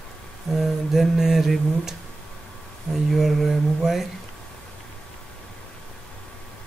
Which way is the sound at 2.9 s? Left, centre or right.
Centre.